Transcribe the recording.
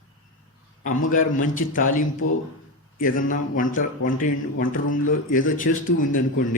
అమ్మగారు మంచి తాలింపు ఏదన్నా వంట రూమ్లో ఏదో చేస్తూ ఉందనుకోండి.